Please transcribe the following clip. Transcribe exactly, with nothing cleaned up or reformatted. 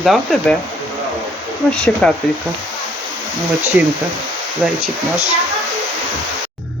Да, в тебе? Ну, ще капелька. Молодчинка, зайчик наш.